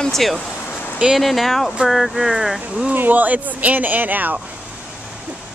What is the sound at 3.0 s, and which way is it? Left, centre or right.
Speech, right.